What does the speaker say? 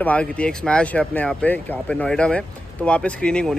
वहाँ की थी। एक स्मैश है अपने यहाँ पे, यहाँ पे नोएडा में, तो वहाँ पे स्क्रीनिंग होनी।